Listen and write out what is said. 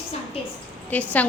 Taste. Taste सांग.